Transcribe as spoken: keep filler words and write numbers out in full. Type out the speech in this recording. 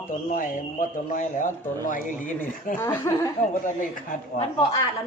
ตัวน้อยบ่ตัวน้อยแล้วตัวน้อยอีหลีนี่ บ่ทันได้คัดออก มันบ่อาจแล้ว